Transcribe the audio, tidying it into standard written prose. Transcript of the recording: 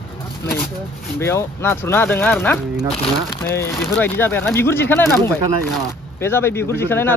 नै बेयाव नाथुर ना दङ आरो ना। नाथुर ना। नै बेफोरबायदि जाबाय आरो ना। बिगुर जिरखानाय ना फंबाय? बे जाबाय बिगुर जिरखानाय ना।